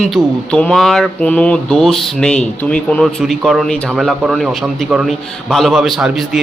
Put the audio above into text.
কিন্তু তোমার কোনো দোষ নেই, তুমি কোনো চুরি করনি, ঝামেলা করনি, অশান্তি করনি, ভালোভাবে সার্ভিস দিয়ে।